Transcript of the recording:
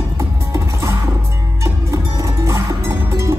(no speech)